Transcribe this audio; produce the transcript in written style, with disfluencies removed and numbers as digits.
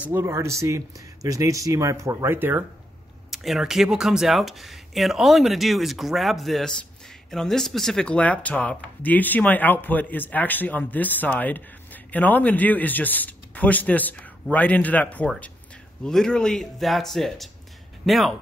It's a little bit hard to see. There's an HDMI port right there. And our cable comes out, and all I'm going to do is grab this. And on this specific laptop, the HDMI output is actually on this side. And all I'm going to do is just push this right into that port. Literally, that's it. Now,